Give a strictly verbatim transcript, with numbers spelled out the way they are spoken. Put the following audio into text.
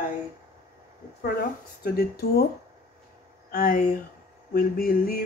The products to the toe. I will be leaving.